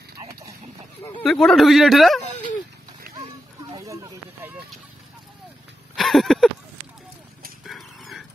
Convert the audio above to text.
তুই কোটা ঢুকেছিস এটা?